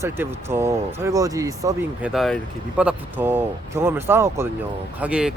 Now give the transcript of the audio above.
살 때부터 설거지, 서빙, 배달 이렇게 밑바닥부터 경험을 쌓아왔거든요. 가게.